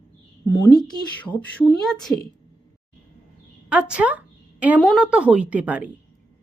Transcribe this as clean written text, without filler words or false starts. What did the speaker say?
মণি কি সব শুনিয়াছে? আচ্ছা, এমনও তো হইতে পারে।